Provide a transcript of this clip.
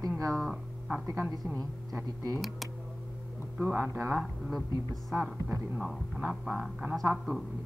Tinggal artikan di sini, jadi D itu adalah lebih besar dari 0. Kenapa? Karena 1 ini.